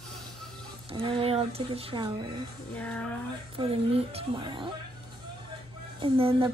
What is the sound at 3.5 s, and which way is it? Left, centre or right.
Speech, centre.